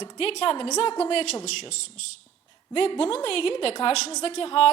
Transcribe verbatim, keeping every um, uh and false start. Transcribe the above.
Diye kendinizi aklamaya çalışıyorsunuz. Ve bununla ilgili de karşınızdaki.